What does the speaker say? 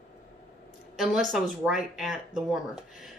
Unless I was right at the warmer.